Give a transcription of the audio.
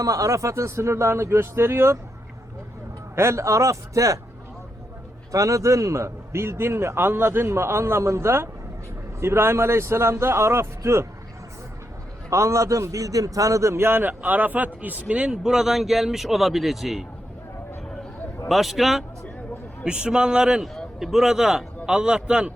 Arafat'ın sınırlarını gösteriyor. Hel arafte, tanıdın mı, bildin mi, anladın mı anlamında. İbrahim Aleyhisselam da araftu, anladım, bildim, tanıdım. Yani Arafat isminin buradan gelmiş olabileceği. Başka Müslümanların burada Allah'tan